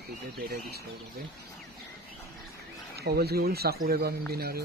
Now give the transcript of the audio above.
კიდე ბერები ცხოვრობენ. ყოველდღიური მსახურება მიმდინარეობს.